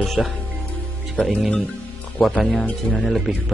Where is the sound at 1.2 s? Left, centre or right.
Left.